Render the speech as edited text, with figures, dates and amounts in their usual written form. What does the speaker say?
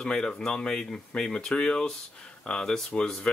Made of non-made materials. This was